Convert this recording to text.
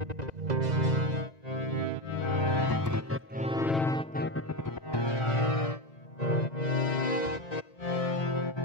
(no speech)